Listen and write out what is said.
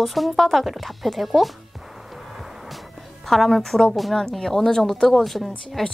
손바닥을 이렇게 앞에 대고 바람을 불어보면 이게 어느 정도 뜨거워졌는지 알 수